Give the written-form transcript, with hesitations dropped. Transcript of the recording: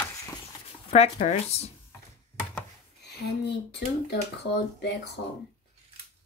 Crackers. Henny took the coat back home.